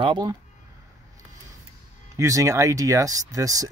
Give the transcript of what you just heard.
Problem. Using IDS, this